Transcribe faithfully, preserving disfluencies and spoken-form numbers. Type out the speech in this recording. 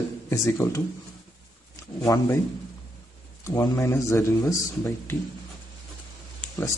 Is equal to one by one minus z inverse by t plus.